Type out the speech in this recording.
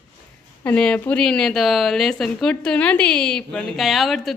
અને પૂરીને તો લેસન ખૂટતું નથી, પણ કાંઈ આવડતું.